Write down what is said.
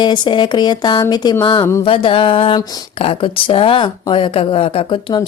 దేశే క్రియతామితి మాం వద. కాకుత్స, ఓ యొక్క కకుత్వంశ.